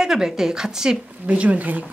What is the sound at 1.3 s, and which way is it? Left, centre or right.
Speech, right.